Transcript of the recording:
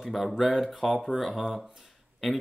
About red, copper, Any.